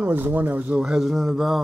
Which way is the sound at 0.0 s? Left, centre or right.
Right.